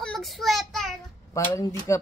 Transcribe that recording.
Mag-sweater. Para hindi ka